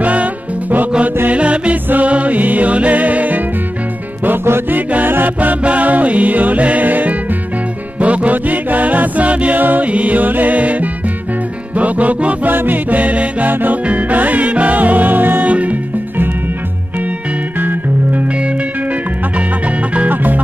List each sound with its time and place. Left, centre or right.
0.0 s music: right
4.5 s music: right
4.7 s music: right
12.4 s music: right
13.5 s music: right
15.4 s music: right
17.6 s music: right
19.9 s music: right